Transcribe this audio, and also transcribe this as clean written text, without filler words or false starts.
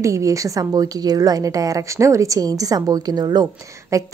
Deviation സംഭവിക്കുകയുള്ളൂ, അതിന്റെ direction ഒരു change സംഭവിക്കുന്നുള്ളൂ.